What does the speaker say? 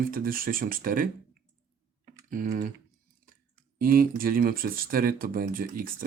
Wtedy 64. I dzielimy przez 4, to będzie x.